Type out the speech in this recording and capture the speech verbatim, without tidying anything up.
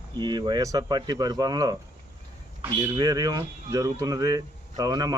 ఈ వైఎస్ఆర్ పార్టీ పరిపాలనలో నిర్వీర్యం జరుగుతున్నది. కావున.